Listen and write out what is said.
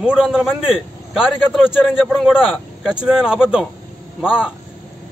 300 మంది కార్యకర్తలు వచ్చారని చెప్పడం కూడా ఖచ్చితమైన అబద్ధం. మా